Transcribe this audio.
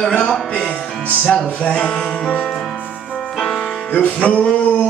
Up in cellophane. If no.